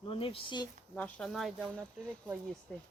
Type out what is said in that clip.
Ну не всі. Наша Найда, вона привикла їсти.